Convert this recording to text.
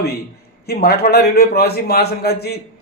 ही Marathwada railway प्रवासी महासंघाची.